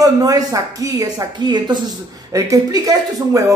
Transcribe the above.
No es aquí, es aquí. Entonces, el que explica esto es un huevón.